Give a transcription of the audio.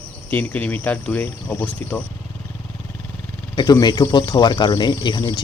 3 kilometre দূরে অবস্থিত। একটু মেঠো পথ হওয়ার কারণে এখানে।